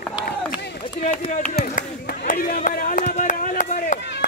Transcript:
வச்சிரு வச்சிரு வச்சிரு. அடிக்கலாம் பாரு, ஆளா பாரு, ஆளா பாரு.